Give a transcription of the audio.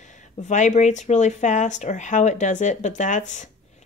Vibrates really fast or how it does it, but that's